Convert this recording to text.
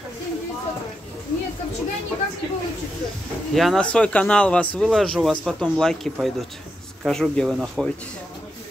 Нет, Капчагай никак не получится. Я на свой канал вас выложу, у вас потом лайки пойдут. Скажу, где вы находитесь.